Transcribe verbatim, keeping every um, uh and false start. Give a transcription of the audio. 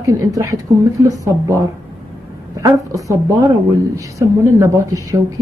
لكن أنت راح تكون مثل الصبار. تعرف الصبار أو شو يسمونه النبات الشوكي.